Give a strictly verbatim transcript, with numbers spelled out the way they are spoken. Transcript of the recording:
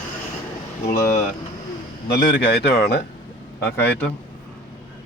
നമ്മൾ നല്ലൊരു കയറ്റമാണ്. ആ കയറ്റം.